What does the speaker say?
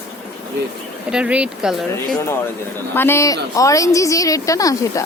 এটা red colour, okay, মানে orangey যে রেডটা না সেটা।